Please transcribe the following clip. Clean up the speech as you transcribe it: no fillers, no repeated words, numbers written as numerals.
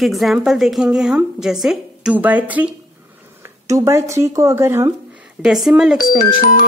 Example देखेंगे हम, जैसे 2/3। 2/3 को अगर हम डेसिमल एक्सपेंशन में